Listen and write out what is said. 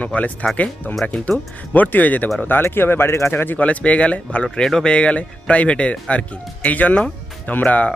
College থাকে, তোমরা কিন্তু ভর্তি হয়ে যেতে পারো। তাহলে কী হবে, বাড়ির কাছাকাছি কলেজ পেয়ে গেলে, ভালো ট্রেডও পেয়ে গেলে প্রাইভেটে আর কি। এই জন্য তোমরা